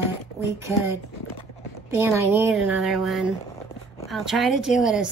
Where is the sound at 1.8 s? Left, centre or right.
Centre.